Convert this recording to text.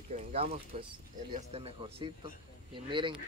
Que vengamos, pues él ya esté mejorcito. Y miren.